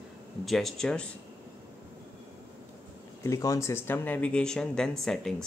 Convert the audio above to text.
Gestures, click on System Navigation, then Settings.